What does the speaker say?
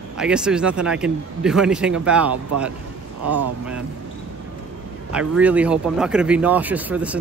I guess there's nothing I can do anything about, but oh man. I really hope I'm not going to be nauseous for this